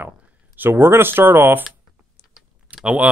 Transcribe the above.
So we're going to start off.